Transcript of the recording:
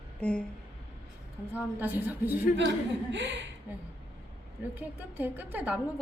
네. 감사합니다. 대답해 주셔서. 네. 이렇게 끝에 남는 거.